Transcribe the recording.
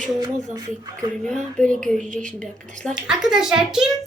Olmaz nasıl görünüyor. Böyle görünecek şimdi arkadaşlar. Arkadaşlar kim?